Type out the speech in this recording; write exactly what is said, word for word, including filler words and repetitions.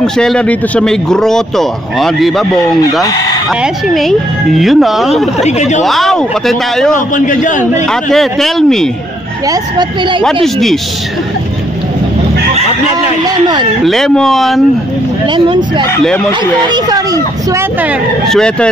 Seller dito sa may grotto. Oh, di ba bongga? Yes, you may. Yun ah. Wow, patay tayo. Ka dyan. Ate, tell me, Yes, what will I tell what is you? This? Uh, lemon. Lemon, Lemon sweater. Ay, Lemon sweater. Sorry, sorry. Sweater. Sweater.